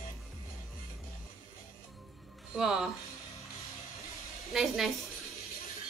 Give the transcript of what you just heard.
Wah. Nice, nice.